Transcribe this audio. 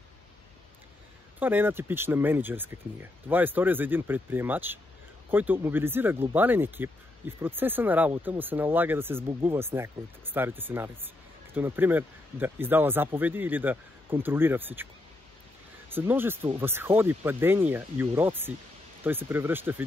Това не е една типична мениджърска книга. Това е история за един предприемач, който мобилизира глобален екип и в процеса на работа му се налага да се сбогува с някои от старите си навици. Като например да издава заповеди или да контролира всичко. След множество възходи, падения и уроци, той се превръща в